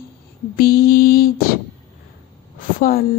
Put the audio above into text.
बीज, फल।